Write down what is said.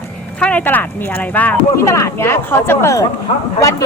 ข้างในตลาดมีอะไรบ้าง ที่ตลาดเนี้ยเขาจะเปิดวัน